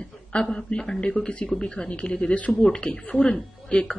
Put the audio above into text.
अब आपने अंडे को किसी को भी खाने के लिए दे दे, सुबह उठ के फ़ौरन एक।